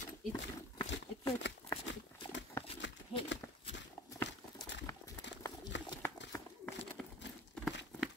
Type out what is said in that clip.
It's like, hey.